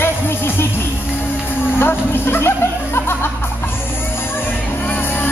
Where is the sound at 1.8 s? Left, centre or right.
Left.